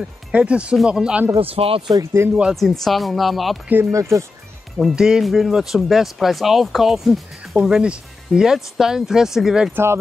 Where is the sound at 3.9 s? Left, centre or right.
Right.